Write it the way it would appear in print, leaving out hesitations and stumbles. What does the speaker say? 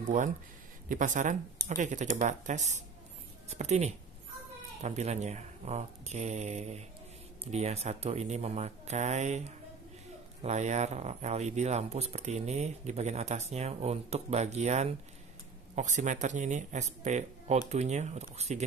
Ribuan di pasaran. Oke, kita coba tes. Seperti ini tampilannya. Oke. Jadi yang satu ini memakai layar LED lampu seperti ini di bagian atasnya. Untuk bagian oximeternya ini SpO2-nya untuk oksigen.